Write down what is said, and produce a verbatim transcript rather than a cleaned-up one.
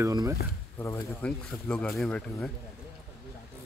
में सौरभ भाई के संग सभी लोग गाड़ी में बैठे हुए हैं।